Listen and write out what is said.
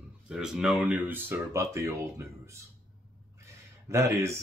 There's no news, sir, but the old news. That is,